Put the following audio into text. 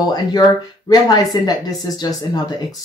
And you're realizing that this is just another excuse.